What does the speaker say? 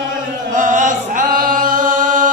أصحاب.